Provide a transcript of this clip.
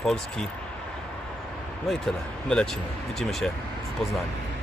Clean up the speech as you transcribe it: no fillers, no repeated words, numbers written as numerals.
Polski. No i tyle. My lecimy. Widzimy się w Poznaniu.